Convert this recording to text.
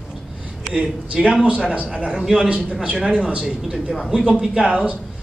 Llegamos a las reuniones internacionales donde se discuten temas muy complicados.